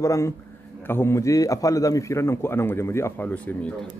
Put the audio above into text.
Labaran, kafin mu je a falo za mu firar nan ko a nan waje? Mu je a falo sai mu yi ta.